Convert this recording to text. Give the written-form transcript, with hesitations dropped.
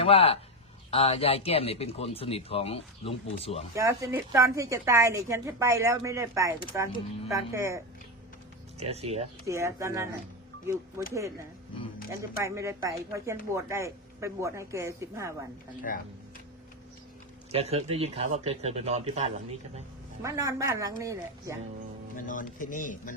ว่า ยายแก้มเนี่ยเป็นคนสนิทของหลวงปู่สวง จะสนิทตอนที่จะตายเนี่ยฉันจะไปแล้วไม่ได้ไปตอนแก แกเสีย เสียตอนนั้นน่ะอยู่ประเทศนะ ฉันจะไปไม่ได้ไป เพราะฉันบวชได้ไปบวชให้แก15 วันตอนนั้น ครับ แกเคยได้ยินข่าวว่าแกเคยไปนอนที่บ้านหลังนี้ใช่ไหม มานอนบ้านหลังนี้แหละจ้ะ มานอนที่นี่มัน